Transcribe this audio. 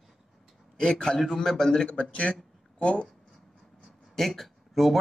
एक खाली रूम में बंदर के बच्चे को एक रोबोट।